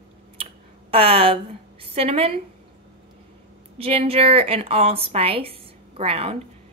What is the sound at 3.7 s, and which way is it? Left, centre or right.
A woman's voice, right.